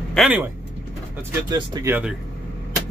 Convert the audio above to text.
Anyway, let's get this together.